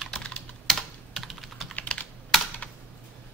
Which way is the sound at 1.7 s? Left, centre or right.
Left.